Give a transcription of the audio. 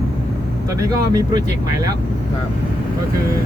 ตอนนี้ก็มีโปรเจกต์ใหม่แล้ว ครับ ก็คือ